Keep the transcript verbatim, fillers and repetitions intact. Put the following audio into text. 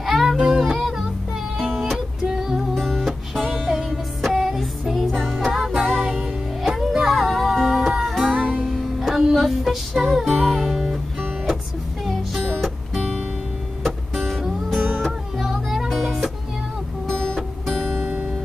Every little thing you do. Hey baby, said it stays on my mind. And I, I'm officially, it's official. Ooh, know that I'm missing you.